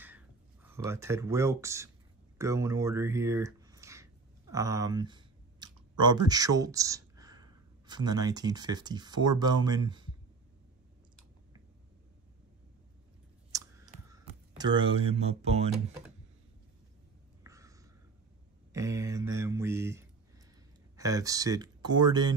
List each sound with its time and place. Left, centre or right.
0.0 s a sound: centre
2.3 s speech: centre
13.5 s clicking: centre
14.1 s speech: centre
17.4 s whispering: centre
18.7 s speech: centre